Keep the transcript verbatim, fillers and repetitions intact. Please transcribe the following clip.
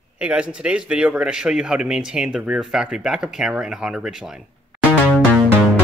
Hey guys, in today's video we're going to show you how to maintain the rear factory backup camera in Honda Ridgeline.